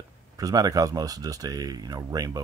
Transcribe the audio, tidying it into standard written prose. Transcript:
Prismatic Cosmos is just a, you know, rainbow.